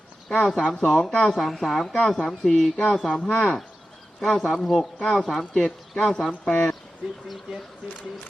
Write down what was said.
932 933 934 935 936 937 938 1047 14.